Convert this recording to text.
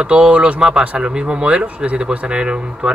Todos los mapas a los mismos modelos, es decir, te puedes tener un Touareg,